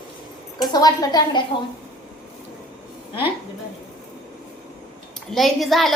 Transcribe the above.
कसं वाटलं टांगड्या खाऊन? हा? लय ते झालं.